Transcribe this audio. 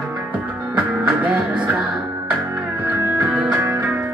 You better stop.